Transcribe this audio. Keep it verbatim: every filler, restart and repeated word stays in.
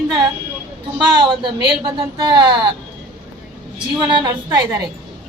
ತುಂಬ ಒಂದು ಮೇಲ್ ಬಂದಂಥ ಜೀವನ ನಡೆಸ್ತಾ ಇದ್ದಾರೆ.